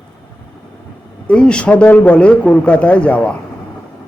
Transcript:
এই সদল বলে কলকাতায় যাওয়া।